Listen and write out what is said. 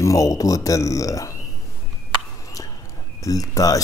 موضوع.